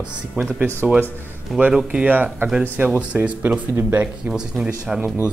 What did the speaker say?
50 pessoas. Agora eu queria agradecer a vocês pelo feedback que vocês têm deixado nos